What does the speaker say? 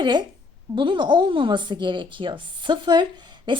Bunun olmaması gerekiyor. 0 ve